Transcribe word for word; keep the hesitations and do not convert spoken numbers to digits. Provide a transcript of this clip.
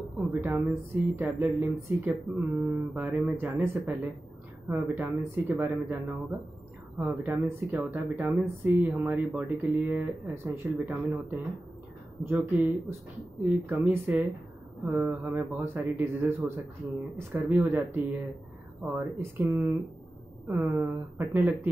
Vitamin C tablet Limcee के बारे में जाने से पहले विटामिन सी के बारे में जानना होगा। विटामिन सी क्या होता है? विटामिन सी हमारी बॉडी के लिए एसेंशियल विटामिन होते हैं, जो कि उसकी कमी से हमें बहुत सारी डिजीज़ेस हो सकती हैं। स्कर्वी हो जाती है और स्किन फटने लगती।